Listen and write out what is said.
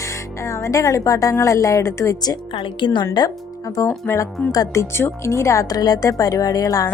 അവന്റെ കളിപ്പാട്ടങ്ങളെല്ലാം എടുത്ത് വെച്ച് കളിക്കുന്നുണ്ട്. അപ്പോൾ വിളക്കും കത്തിച്ചു. ഇനി രാത്രിയിലത്തെ പരിപാടികളാണ്.